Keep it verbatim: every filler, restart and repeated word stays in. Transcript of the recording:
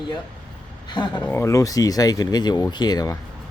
เยอะ โอ้โลซี่ใส่ขึ้นก็จะโอเคแต่ว่า